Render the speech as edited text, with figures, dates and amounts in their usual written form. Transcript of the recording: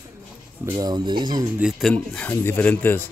¿Verdad? Donde dicen en diferentes.